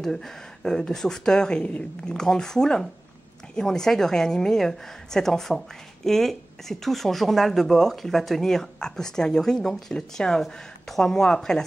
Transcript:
De sauveteurs et d'une grande foule. Et on essaye de réanimer cet enfant. Et c'est tout son journal de bord qu'il va tenir a posteriori, donc il le tient 3 mois après la